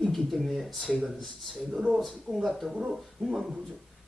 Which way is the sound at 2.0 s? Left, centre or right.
Centre.